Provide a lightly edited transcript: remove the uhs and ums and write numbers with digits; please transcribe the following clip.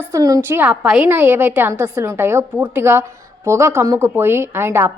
అంతస్తుల నుంచి ఆ పైన ఏవైతే అంతస్తులు ఉంటాయో పూర్తిగా పొగ కమ్ముకుపోయి అండ్ ఆ